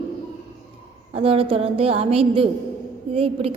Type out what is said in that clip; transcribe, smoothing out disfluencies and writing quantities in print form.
அதோடு தொடர்ந்து அமைந்து இதை இப்படி.